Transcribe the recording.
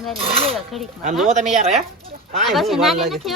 મારી ઘડીકમાં. આમ જુઓ તમે યાર, હે કાંઈ હું વાર પછી નાની લાગે. નથી.